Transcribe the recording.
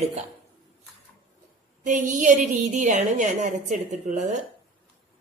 എടുക്കാം. ഈ ഒരു രീതിയിലാണ് ഞാൻ അരച്ചെടുത്തിട്ടുള്ളത്.